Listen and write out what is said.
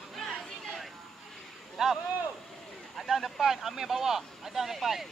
Lam. Adang depan, Amir bawah. Adang depan.